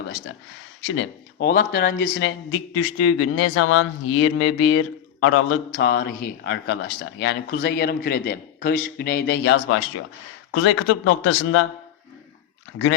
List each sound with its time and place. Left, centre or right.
0.9 s speech: left
2.1 s speech: left
5.7 s speech: left